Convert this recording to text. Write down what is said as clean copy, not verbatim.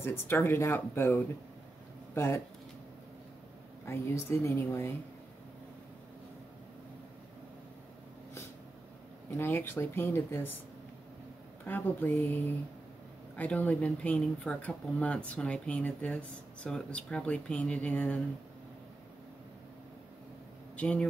It started out bowed, but I used it anyway. And I actually painted this probably, I'd only been painting for a couple months when I painted this, so it was probably painted in January.